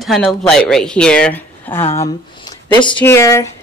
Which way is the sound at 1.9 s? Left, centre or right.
Centre.